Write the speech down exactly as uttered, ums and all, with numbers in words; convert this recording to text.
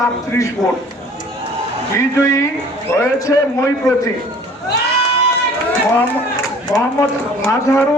আটত্রিশ ভোট। বিজয়ী হয়েছে মই প্রতীক মোহাম্মদ মাজহারুল।